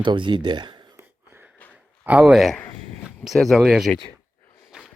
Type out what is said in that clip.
Зійде. Але все залежить.